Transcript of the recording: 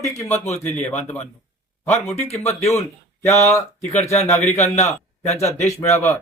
किंमत मोजलेली आहे बांधवांनो. फार मोठी किंमत देऊन त्या तिकडच्या नागरिकांना त्यांचा देश मिळावा.